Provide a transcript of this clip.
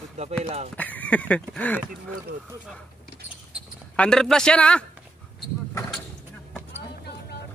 Dapay lang. 100 plus yan ah.